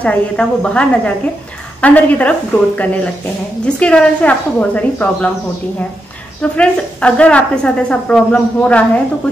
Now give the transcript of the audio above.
चाहिए था वो बाहर ना जाके अंदर की तरफ ग्रोथ करने लगते हैं, जिसके कारण से आपको बहुत सारी प्रॉब्लम होती है। तो फ्रेंड्स, अगर आपके साथ ऐसा प्रॉब्लम हो रहा है तो कुछ